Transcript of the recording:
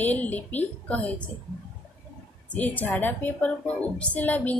લિપિ કહે છે. જે જાડા પેપર ઉપર ઉપસેલા.